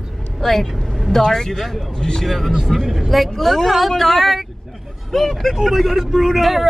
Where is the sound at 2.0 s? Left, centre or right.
Left.